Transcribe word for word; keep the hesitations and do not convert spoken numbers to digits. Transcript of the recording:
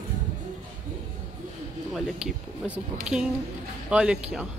Olha aqui, mais um pouquinho. Olha aqui, ó.